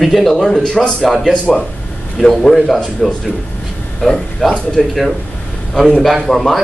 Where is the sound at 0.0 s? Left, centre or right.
Centre.